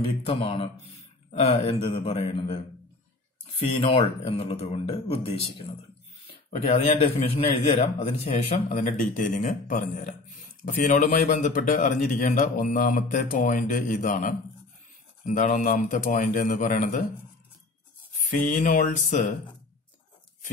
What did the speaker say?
സംയുക്തമാണ് എന്തെന്ന് പറയുന്നത് ഫീനോൾ എന്നുള്ളത് കൊണ്ട് ഉദ്ദേശിക്കുന്നത്. ഓക്കെ, അത് ഞാൻ ഡെഫിനേഷൻ എഴുതി തരാം, അതിനുശേഷം അതിന്റെ ഡീറ്റെയിലിംഗ് പറഞ്ഞുതരാം. അപ്പൊ ഫീനോളുമായി ബന്ധപ്പെട്ട് അറിഞ്ഞിരിക്കേണ്ട ഒന്നാമത്തെ പോയിന്റ് ഇതാണ്. എന്താണ് ഒന്നാമത്തെ പോയിന്റ് എന്ന് പറയുന്നത്? ഫീനോൾസ്.